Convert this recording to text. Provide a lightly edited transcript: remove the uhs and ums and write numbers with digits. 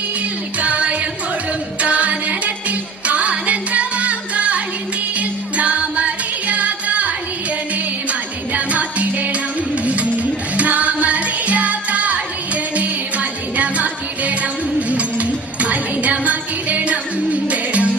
കായം കൊടും കാനനത്തിൽ ആനന്ദമാം കാളിന്ദിയിൽ നാമറിയാ കാളിയനെ മലിനമാക്കിടണം. നാമറിയാ കാളിയനെ മലിനമാക്കിടണം, മലിനമാക്കിടണം വേണം.